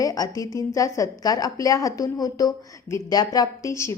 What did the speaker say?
अतिथींचा सत्कार आपल्या हातून होतो. विद्याप्राप्ती.